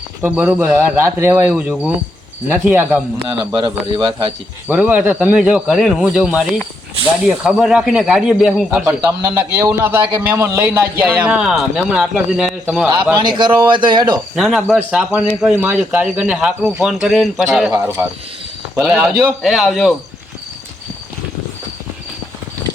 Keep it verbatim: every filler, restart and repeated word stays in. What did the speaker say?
તો બરોબર. હવે રાત રહેવા એવું જોગું નથી આ ગામમાં. ના ના, બરાબર, એ વાત સાચી. બરોબર, તો તમે જો કરીને હું જઉં મારી ગાડીએ, ખબર રાખીને ગાડીએ બેસવું હા, પણ પડશે. તમને ના એવું ના થાય કે મહેમાન લઈ ના ગયા એમ. ના, મહેમાન આટલા સુધી આવ્યો, તમારો આભાર આ પાણી છે. કરો હોય તો હેડો. ના ના, બસ સાપા નહીં કરી, મારે કારીગરને હાકરું ફોન કરીને પછી. સારું સારું સારું, ભલે આવજો. એ આવજો.